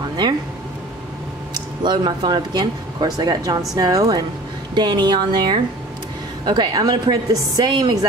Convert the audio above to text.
On there. Load my phone up again. Of course, I got Jon Snow and Dany on there. Okay, I'm going to print the same exact